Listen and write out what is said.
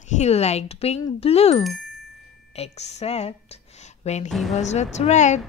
He liked being blue, except when he was with Red.